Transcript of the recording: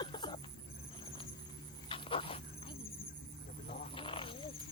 อย่าไปรอ